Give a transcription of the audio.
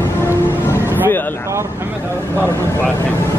في العاب. محمد هذا القطار بنطلع الحين.